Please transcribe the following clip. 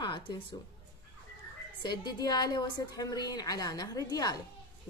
ما تنسون سد ديالى وسد حمرين على نهر ديالى.